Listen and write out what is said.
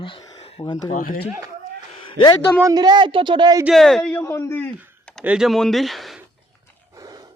ওখান থেকে উঠেছি। এই তো মন্দির, এই তো ছোট, এই যে মন্দির, এই যে মন্দির।